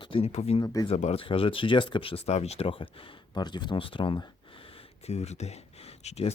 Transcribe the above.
Tutaj nie powinno być za bardzo, chyba że 30 przestawić trochę bardziej w tą stronę. Kurde, 30.